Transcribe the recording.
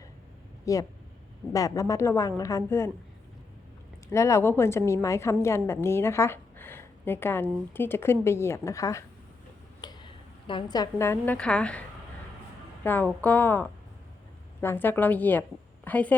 เหยียบ แบบระมัดระวังนะคะเพื่อน แล้วเราก็ควรจะมีไม้ค้ำยันแบบนี้นะคะ ในการที่จะขึ้นไปเหยียบนะคะ หลังจากนั้นนะคะ เราก็ หลังจากเราเหยียบให้เส้น